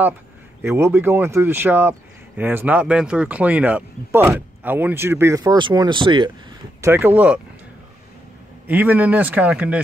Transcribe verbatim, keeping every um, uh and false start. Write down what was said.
It will be going through the shop and has not been through cleanup, but I wanted you to be the first one to see it. Take a look. Even in this kind of condition.